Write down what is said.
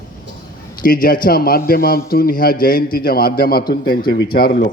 की ज्याच्या माध्यमातून, ह्या जयंतीच्या माध्यमातून त्यांचे विचार लोक.